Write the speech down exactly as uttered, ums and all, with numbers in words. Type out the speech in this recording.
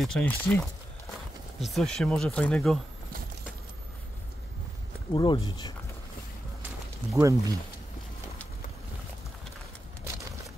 Części, że coś się może fajnego urodzić w głębi.